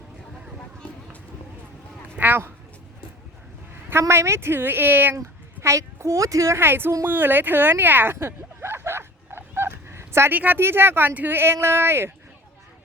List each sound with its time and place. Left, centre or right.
2.1 s speech: right
4.1 s speech: right
5.2 s speech: right
6.6 s speech: right
7.0 s a sound: right
10.3 s speech: right